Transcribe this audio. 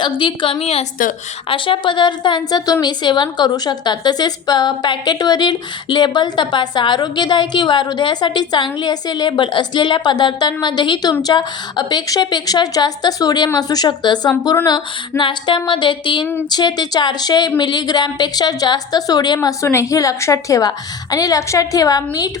अगदी कमी असतं. अशा पदार्थांचं तुम्ही सेवन करू शकता. तसेच पॅकेटवरील लेबल तपासा. आरोग्यदायी किंवा हृदयासाठी चांगले असे लेबल असलेल्या पदार्थांमध्येही तुमच्या अपेक्षेपेक्षा जास्त सोडियम असू शकतं. संपूर्ण नाश्त्यामध्ये 300 ते 400 मिलीग्रॅमपेक्षा जास्त सोडियम असू नये हे लक्षात ठेवा. आणि लक्षात ठेवा, मीठ.